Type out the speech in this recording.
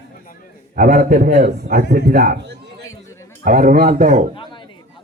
আবার তেভেজ আর্জেন্টিনার, আবার রোনালদো।